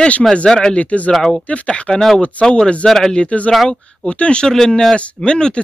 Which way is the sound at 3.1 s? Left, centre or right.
Left.